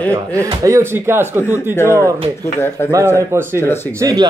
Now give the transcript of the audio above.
E io ci casco tutti i giorni. Scusa, ma non è possibile. Sigla.